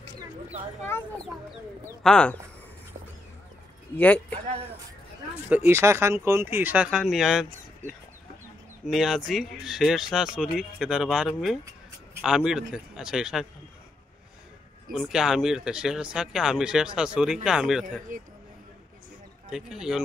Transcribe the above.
हाँ, ये तो ईशा खान कौन थी? ईशा खान नियाजी शेर शाह सूरी के दरबार में आमिर थे। अच्छा, ईशा खान उनके आमिर थे, शेर शाह के आमिर, शेर शाह सूरी के आमिर थे। ठीक है, ये।